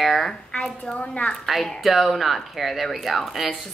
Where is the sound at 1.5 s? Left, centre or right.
Centre.